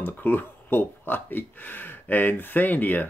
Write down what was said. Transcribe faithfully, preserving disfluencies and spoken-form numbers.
The Cooloola Way and Sandia.